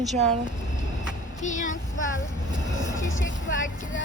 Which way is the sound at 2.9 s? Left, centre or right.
Left.